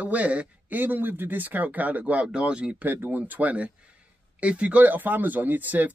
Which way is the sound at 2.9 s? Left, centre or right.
Right.